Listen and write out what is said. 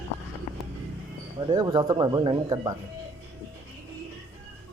มาเด้อผู้สาวส่ำน้อยเบิ่งหนังนำกันบัดนี้